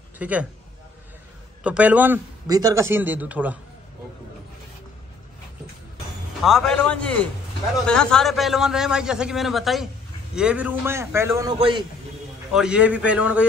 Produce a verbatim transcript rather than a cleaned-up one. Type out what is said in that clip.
ठीक है। तो पहलवान भीतर का सीन दे दूँ थोड़ा। हाँ पहलवान जी, तो यहाँ सारे पहलवान रहे भाई, जैसे कि मैंने बताई। ये भी रूम है पहलवानों को ही और ये भी पहलवान को।